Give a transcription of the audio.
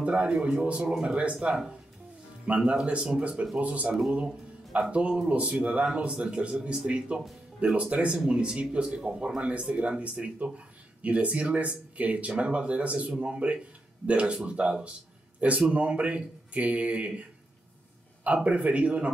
Contrario, yo solo me resta mandarles un respetuoso saludo a todos los ciudadanos del tercer distrito, de los 13 municipios que conforman este gran distrito, y decirles que Chemel Balderas es un hombre de resultados. Es un hombre que ha preferido en